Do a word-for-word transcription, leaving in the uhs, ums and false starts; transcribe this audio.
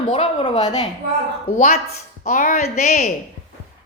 뭐라고 물어봐야 돼? What are they?